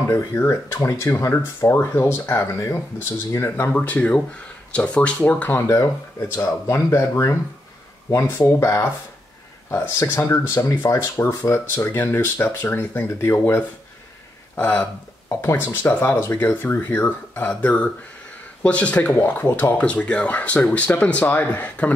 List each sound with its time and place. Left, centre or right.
0.1 s speech: left
3.5 s speech: centre
5.6 s speech: left
10.5 s speech: left
14.5 s a sound: left
15.4 s speech: left
16.2 s speech: left
17.5 s speech: centre